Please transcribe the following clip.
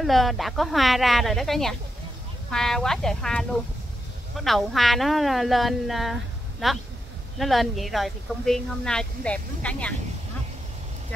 Đã có hoa ra rồi đó cả nhà. Hoa quá trời hoa luôn. Bắt đầu hoa nó lên đó, nó lên vậy rồi thì công viên hôm nay cũng đẹp lắm cả nhà. Đó.